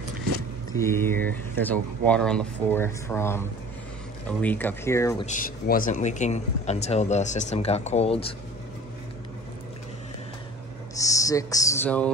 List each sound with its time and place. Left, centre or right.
0.7 s speech: centre
5.2 s speech: left
11.0 s speech: centre